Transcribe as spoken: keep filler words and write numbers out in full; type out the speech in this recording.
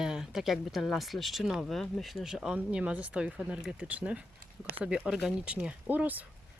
Tak jakby ten las leszczynowy. Myślę, że on nie ma zastojów energetycznych, tylko sobie organicznie urósł.